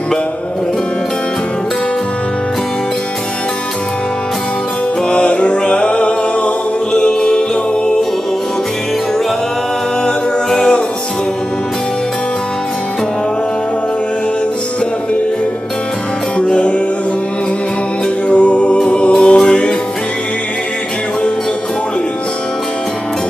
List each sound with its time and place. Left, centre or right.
5.1 s music: left
6.9 s music: left
16.3 s music: left
18.3 s a capella: left
18.8 s choir: left